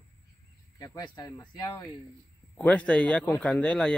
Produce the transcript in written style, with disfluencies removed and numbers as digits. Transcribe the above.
Ya cuesta demasiado y cuesta y ya con candela ya.